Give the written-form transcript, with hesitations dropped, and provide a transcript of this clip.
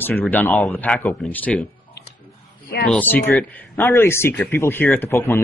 As soon as we're done all of the pack openings, too. Yeah, a little secret. Not really a secret. People here at the Pokemon